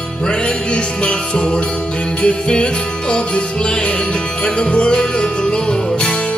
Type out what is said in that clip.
Brandish my sword in defense of this land and the word of the Lord.